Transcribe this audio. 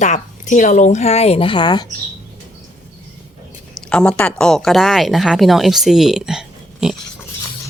ดับที่เราลงให้นะคะ เอามาตัดออกก็ได้นะคะ พี่น้อง FC นี่